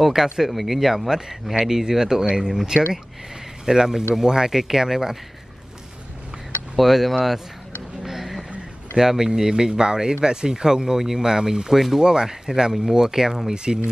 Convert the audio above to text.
Ô ca sự mình cứ nhầm mất, mình hay đi dưa tụ ngày trước ấy. Đây là mình vừa mua hai cây kem đấy bạn. Ôi mà thế là mình vào đấy vệ sinh không thôi, nhưng mà mình quên đũa bạn. Thế là mình mua kem xong mình xin.